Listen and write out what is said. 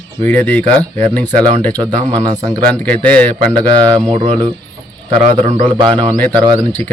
Video తీయక earnings ఎలా ఉంటాయి చూద్దాం. మన సంక్రాంతికి అయితే పండగ 3 రోజులు, తర్వాత 2 రోజులు బాగానే ఉన్నాయి. తర్వాత నుంచి.